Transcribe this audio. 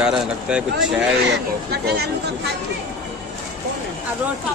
जा रहा है, लगता है कुछ चाय या कॉफी।